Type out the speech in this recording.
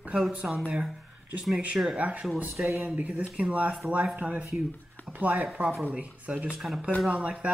Coats on there. Just make sure it actually will stay in, because this can last a lifetime if you apply it properly. So just kind of put it on like that.